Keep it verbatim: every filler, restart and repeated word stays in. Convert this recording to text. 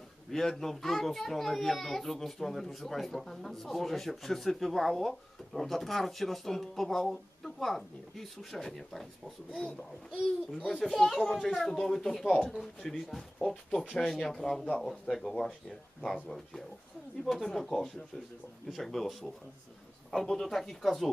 W jedną, w drugą stronę, w jedną, w drugą stronę, proszę Państwa, zboże się przesypywało, prawda, tarcie następowało dokładnie i suszenie w taki sposób wyglądało. Proszę Państwa, środkowa część stodoły to to, czyli od toczenia, prawda, od tego właśnie nazwę wzięło. I potem do koszy wszystko, już jak było suche. Albo do takich kazów.